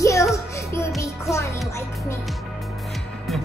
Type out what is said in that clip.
You would be corny like me.